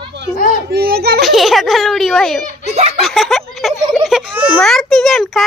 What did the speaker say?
એ ગલુડી વાયો મારતી જાય ને.